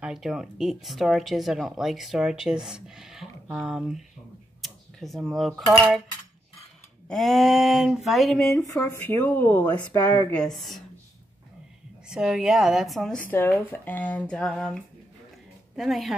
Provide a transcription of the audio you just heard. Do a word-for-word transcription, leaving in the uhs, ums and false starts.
I don't eat starches. I don't like starches um, because I'm low carb. And vitamin for fuel, asparagus. So yeah, that's on the stove. And um, then I have